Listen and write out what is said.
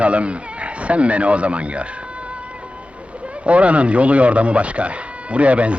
Bakalım, sen beni o zaman gör. Oranın yolu yordamı başka. Buraya benzer.